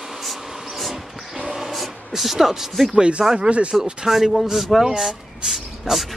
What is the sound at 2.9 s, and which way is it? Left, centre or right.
Speech, right.